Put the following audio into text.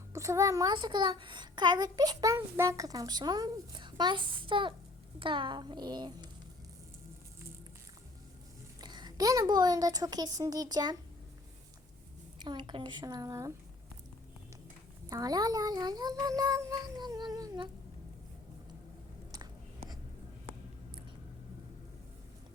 Bu sefer Mars'a kadar kaybetmiş, ben kazanmışım ama Mars'ta da iyi. Gene bu oyunda çok iyisin diyeceğim. Hemen şunu alalım. La la la la la la la la la la la.